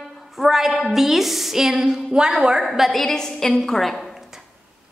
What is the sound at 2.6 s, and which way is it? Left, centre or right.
A woman's voice, centre.